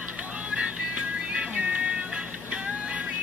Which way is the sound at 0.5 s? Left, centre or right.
Centre.